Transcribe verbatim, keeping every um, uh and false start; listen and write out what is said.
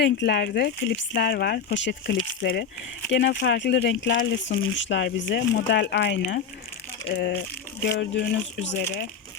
Renklerde klipsler var. Poşet klipsleri. Gene farklı renklerle sunmuşlar bize. Model aynı. Ee, gördüğünüz üzere.